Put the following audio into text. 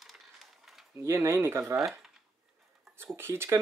ये नहीं निकल रहा है, इसको खींच कर।